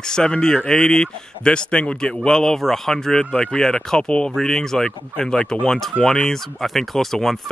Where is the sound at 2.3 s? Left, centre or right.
Centre.